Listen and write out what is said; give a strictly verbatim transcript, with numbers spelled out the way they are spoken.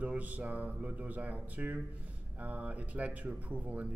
Dose, uh, low dose I L two. Uh, it led to approval in the